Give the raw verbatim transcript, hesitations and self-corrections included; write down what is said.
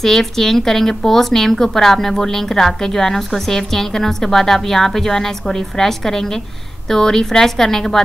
Save change करेंगे, post name के ऊपर आपने वो लिंक रख के जो है ना उसको सेव चेंज करना। उसके बाद आप यहाँ पे जो है ना इसको रिफ़्रेश करेंगे, तो रिफ़्रेश करने के बाद।